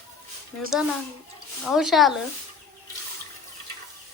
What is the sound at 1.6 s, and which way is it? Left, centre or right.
Speech, centre.